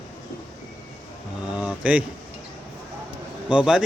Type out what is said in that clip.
Okay. Mga buddy.